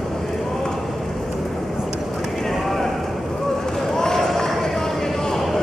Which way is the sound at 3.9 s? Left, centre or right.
Centre.